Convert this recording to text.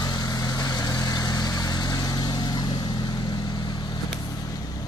(no speech)